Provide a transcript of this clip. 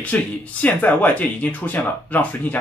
质疑。现在外界已经出现了让水行侠。